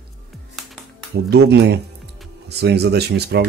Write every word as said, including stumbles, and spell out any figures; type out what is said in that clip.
Удобные, своими задачами справляются.